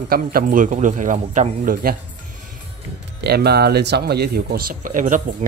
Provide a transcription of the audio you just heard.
Cắm 110 cũng được hoặc là 100 cũng được nha. Thì em lên sóng và giới thiệu con sub FW 1000.